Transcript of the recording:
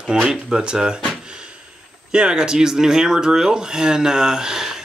Point, but yeah, I got to use the new hammer drill, and